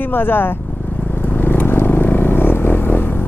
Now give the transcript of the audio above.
ही मजा है।